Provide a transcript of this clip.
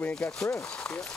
We ain't got Chris. Yeah.